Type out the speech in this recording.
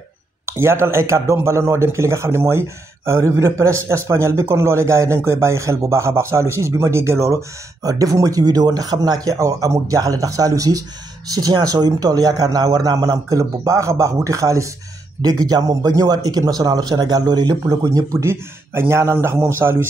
Yaatal ay kàddoom bala noo dem ci li nga xam ne mooy revue de presse espagnol bi. Kon loole gars yi nañ koy bàyyi xel bu baax a baax. Saliou Ciss, bi ma déggee loolu defuma ci vidéo ndax xam naa ci aw amul jaaxle, ndax Saliou Ciss situation yi mu toll yaakaar naa war naa mën a am club bu baax a baax, wuti xaalis, dégg jàmmam ba ñëwaat équipe nationale du Sénégal. Loolu lépp la ko ñëpp di ñaanal ndax moom Saliou.